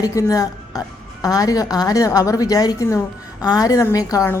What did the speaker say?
ആര് അവർ വിചാരിക്കുന്നു ആര് നമ്മെ കാണും.